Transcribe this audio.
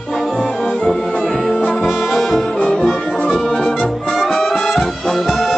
(no speech)